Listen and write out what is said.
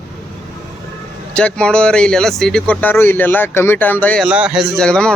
Check ಮಾಡೋದ್ರೆ ಇಲ್ಲೆಲ್ಲ ಸಿಡಿ ಕೊಟ್ಟಾರು. ಇಲ್ಲೆಲ್ಲ ಕಮ್ಮಿ ಟೈಮ್ದಾಗ ಎಲ್ಲ ಹೆಸ್ ಜಾಗದ.